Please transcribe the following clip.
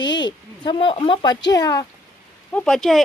Txhob muab pov tseg os, muab pov tseg.